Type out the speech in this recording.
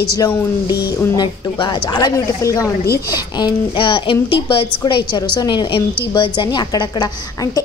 లో ఉండి ఉన్నట్టుగా చాలా బ్యూటిఫుల్గా ఉంది. And empty birds కూడా ఇచ్చారు. సో నేను ఎంటీ బర్డ్స్ అని అక్కడక్కడ అంటే.